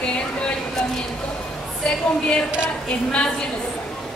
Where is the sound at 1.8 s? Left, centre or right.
Centre.